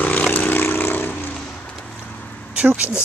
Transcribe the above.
Two